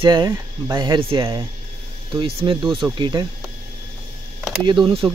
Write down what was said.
से आया है, बाहर से आया है। तो इसमें दो सॉकेट हैं, तो ये दोनों सॉकेट।